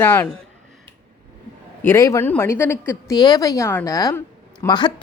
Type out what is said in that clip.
இறைவன் மனிதனுக்கு தேவையான மகத்துவ.